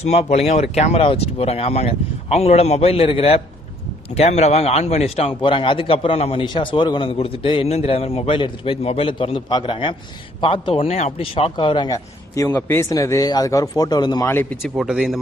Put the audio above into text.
சும்மா போலங்க, ஒரு கேமரா வச்சுட்டு போகிறாங்க. ஆமாங்க, அவங்களோட மொபைலில் இருக்கிற கேமரா வாங்க ஆன் பண்ணி வச்சுட்டு அவங்க போகிறாங்க. அதுக்கப்புறம் நம்ம நிஷா சோறு கொண்டு வந்து கொடுத்துட்டு இன்னும் தெரியாத மாதிரி மொபைல் எடுத்துகிட்டு போய் மொபைலை திறந்து பார்க்குறாங்க. பார்த்த உடனே அப்படி ஷாக் ஆகுறாங்க. இவங்க பேசினது, அதுக்கப்புறம் ஃபோட்டோவில் இருந்து மாலையை பிச்சு போட்டது, இந்த.